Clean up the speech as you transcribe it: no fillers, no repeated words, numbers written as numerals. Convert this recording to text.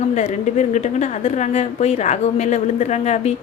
ரெண்டு பேரும் கிட்ட கிட்ட அதிர்றாங்க. போய் ராகவ் மேலே விழுந்துடுறாங்க அபி.